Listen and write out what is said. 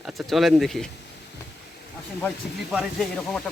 আচ্ছা চলেন দেখি। আসেন ভাই, চিকলি পারে যে এরকম একটা।